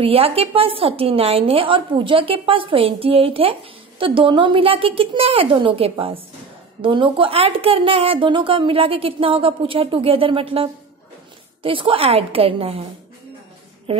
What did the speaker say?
प्रिया के पास 39 है और पूजा के पास 28 है, तो दोनों मिला के कितना है? दोनों के पास, दोनों को ऐड करना है, दोनों का मिला के कितना होगा पूछा, टुगेदर मतलब, तो इसको ऐड करना है।